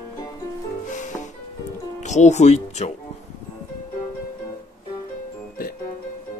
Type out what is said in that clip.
豆腐一丁。で、